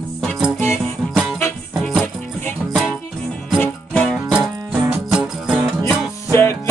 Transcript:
You said.